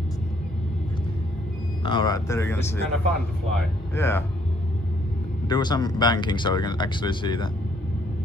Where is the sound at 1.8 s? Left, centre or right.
Centre.